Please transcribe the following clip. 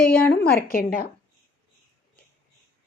ചെയ്യാനും മറക്കണ്ട.